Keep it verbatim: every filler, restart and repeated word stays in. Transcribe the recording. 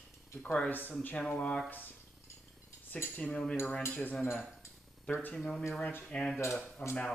Requires some channel locks, sixteen millimeter wrenches, and a thirteen millimeter wrench, and a, a mallet.